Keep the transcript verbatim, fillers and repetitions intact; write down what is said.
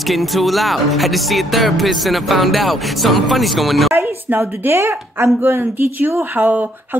Getting too loud. Had to see a therapist and I found out something funny's going on. Guys, now today I'm going to teach you how, how.